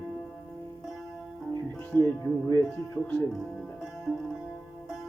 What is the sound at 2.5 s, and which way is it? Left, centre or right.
Speech, left.